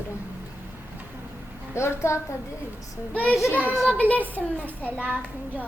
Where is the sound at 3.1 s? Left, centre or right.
Left.